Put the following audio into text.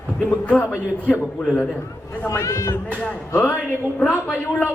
นี่มึงกล้ามายืนเทียบกับกูเลยเหรอเนี่ย แล้วทำไมจะยืนไม่ได้ เฮ้ย นี่กูพระประยุร